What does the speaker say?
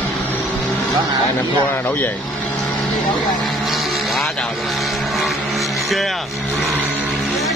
Anh em thua đổ về. Quá trời luôn. Kia.